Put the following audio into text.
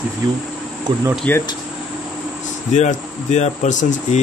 If you could not yet, there are persons A.